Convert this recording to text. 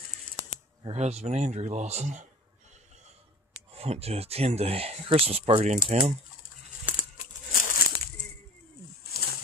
Her husband, Andrew Lawson, went to attend a Christmas party in town.